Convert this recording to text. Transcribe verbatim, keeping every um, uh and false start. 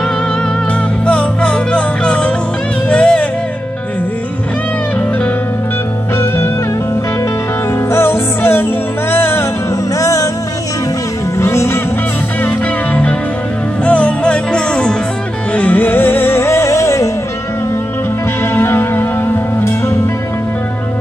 Oh, oh, oh, oh, hey. Oh, seniman menangis. Oh, my blues, hey.